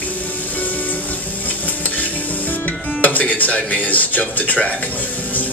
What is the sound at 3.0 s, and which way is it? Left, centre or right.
Speech, left.